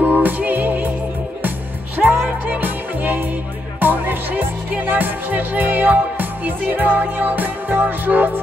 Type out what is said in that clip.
Ludzi, rzeczy mi mniej, one wszystkie nas przeżyją i z ironią będą rzucać.